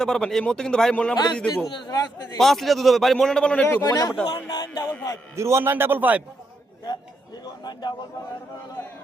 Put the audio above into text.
পারবেন। এই মুহূর্তে কিন্তু ভাই মোবাইল নাম্বারটা দিয়ে দেবো। 5 লিটার দুধ হবে। ভাই, মোবাইল নাম্বার বলুন একটু, মোবাইল নাম্বারটা। 01955।